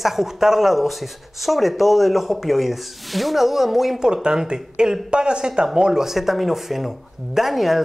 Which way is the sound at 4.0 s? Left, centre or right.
Right.